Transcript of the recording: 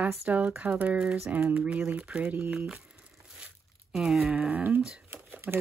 Pastel colors and really pretty. And what